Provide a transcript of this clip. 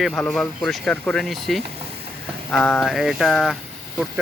ভালোভাবে পরিষ্কার করে নিছি। এটা করতে।